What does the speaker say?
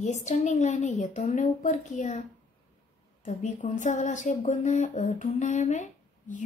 ये standing line है, ये तो हमने ऊपर किया। तभी कौन सा वाला शेप ढूंढना है हमें?